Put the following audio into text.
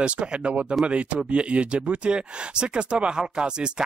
Isku xidha wadamada Itoobiya iyo Jabuuti. Si kastaba halkaasi iska.